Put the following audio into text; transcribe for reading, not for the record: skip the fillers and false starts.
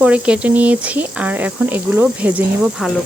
করে কেটে নিয়েছি আর এখন এগুলো ভেজে নিব ভালো।